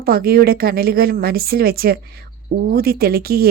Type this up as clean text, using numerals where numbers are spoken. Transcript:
പകയുടെ കനലുകൾ മനസ്സിൽ വെച്ച് ഊതി തെളിക്കുക.